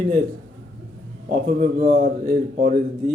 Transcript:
অপব্যবহারের পরে যদি।